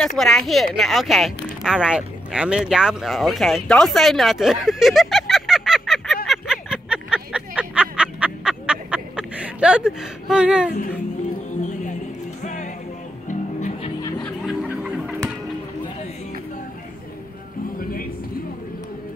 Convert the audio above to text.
That's what I hit. Now, okay. All right. I mean, y'all, okay. Don't say nothing. Okay.